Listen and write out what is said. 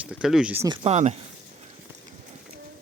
Калюжі, сніг тане.